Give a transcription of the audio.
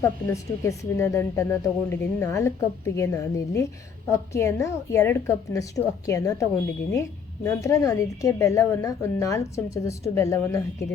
ಕಪ್ನಷ್ಟು ಕೆಸುವಿನ ದಂಟನ್ನು ತೊಗೊಂಡಿದ್ದೀನಿ. 4 ಕಪ್ಪಿಗೆ ನಾನಿಲ್ಲಿ ಅಕ್ಕಿಯನ್ನು 2 ಕಪ್ನಷ್ಟು ಅಕ್ಕಿಯನ್ನು ತೊಗೊಂಡಿದ್ದೀನಿ. ನಂತರ ನಾನು ಇದಕ್ಕೆ ಬೆಲ್ಲವನ್ನು ಒಂದು 4 ಚಮಚದಷ್ಟು ಬೆಲ್ಲವನ್ನು ಹಾಕಿದ್ದೀನಿ.